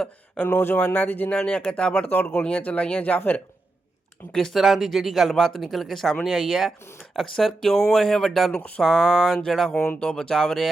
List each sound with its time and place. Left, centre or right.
0.4 s speech: left
1.4 s speech: centre
4.3 s speech: centre
8.5 s a sound: centre
8.8 s speech: centre
9.7 s speech: left
10.0 s speech: centre